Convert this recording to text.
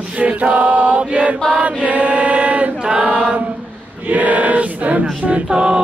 Przy tobie pamiętam, jestem przy tobie.